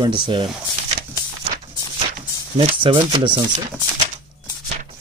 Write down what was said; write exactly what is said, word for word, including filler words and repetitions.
Twenty seven. Next seventh lesson से।